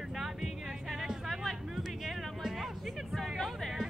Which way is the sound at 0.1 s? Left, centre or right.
Centre.